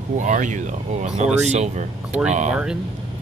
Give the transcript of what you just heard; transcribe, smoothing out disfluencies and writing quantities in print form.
Who are you, though? Oh, another silver. Corey Martin.